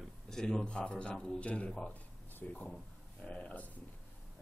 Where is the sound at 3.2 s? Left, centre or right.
Centre.